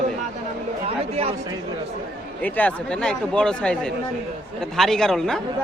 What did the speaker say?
এটা আছে তাই না, একটু বড় সাইজের, এটা ধাড়ি গারল না?